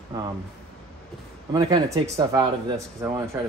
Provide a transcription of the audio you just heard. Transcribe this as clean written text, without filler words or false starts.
I'm gonna kind of take stuff out of this because I want to try to